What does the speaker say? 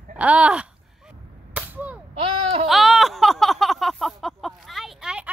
Oh. Oh!